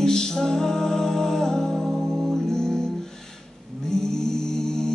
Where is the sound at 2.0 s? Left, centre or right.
Centre.